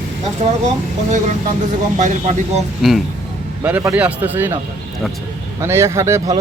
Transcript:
Customer কম, কসাইগুলো টানতেছে কম, বাইরের party কম। বাইরের পার্টি আসতেছেই না তো। আচ্ছা। মানে এক হাটে ভালো।